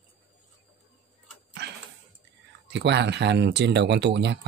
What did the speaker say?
Thì các bạn hàn trên đầu con tụ nhé.